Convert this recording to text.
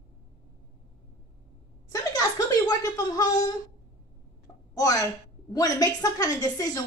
Some of you guys could be working from home or want to make some kind of decision.